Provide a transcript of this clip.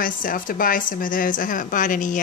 Myself to buy some of those. I haven't bought any yet.